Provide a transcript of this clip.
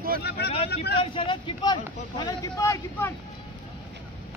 Keeper Sharad, keeper Sharad, keeper keeper.